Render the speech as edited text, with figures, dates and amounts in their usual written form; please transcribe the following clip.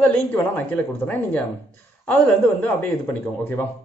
அந்த லிங்க் வேணால் நான் கீழே கொடுத்துறேன், நீங்கள் அதுலேருந்து வந்து அப்படியே இது பண்ணிக்கோங்க, ஓகேவா?